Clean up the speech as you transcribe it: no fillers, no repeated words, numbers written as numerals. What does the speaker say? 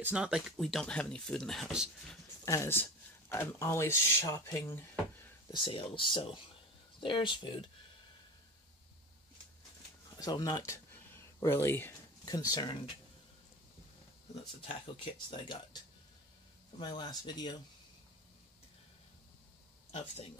It's not like we don't have any food in the house, as I'm always shopping the sales. So there's food. So I'm not really concerned. And that's the taco kits that I got for my last video of things.